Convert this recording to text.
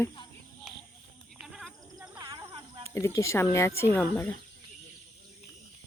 এদিকে সামনে আছে ইমামবাড়া।